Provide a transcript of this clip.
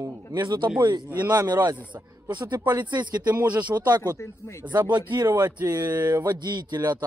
Между тобой и нами разница. То, что ты полицейский, ты можешь вот так вот заблокировать водителя.